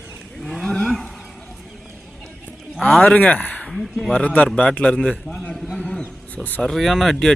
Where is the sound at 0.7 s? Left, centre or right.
Centre.